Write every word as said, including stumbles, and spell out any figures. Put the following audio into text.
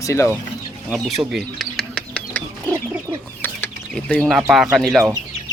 Sila oh, mga busog eh. Ito yung naapakan nila oh.